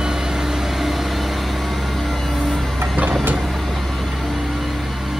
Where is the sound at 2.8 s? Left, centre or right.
Right.